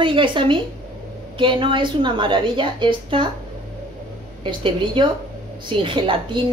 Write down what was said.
No digáis a mí que no es una maravilla este brillo sin gelatina.